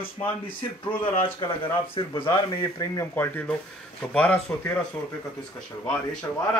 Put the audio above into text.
उस्मान भी सिर्फ ट्राउजर आजकल अगर आप सिर्फ बाजार में ये प्रीमियम क्वालिटी लो तो 1200-1300 रुपए का तो इसका शलवार, ये शलवार।